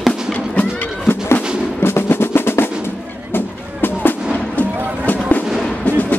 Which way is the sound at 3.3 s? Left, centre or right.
Left.